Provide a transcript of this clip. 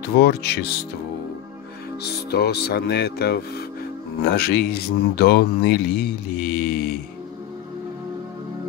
Творчеству. 100 сонетов на жизнь Донны Лилии.